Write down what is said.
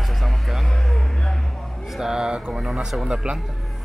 Nos estamos quedando. Está como en una segunda planta.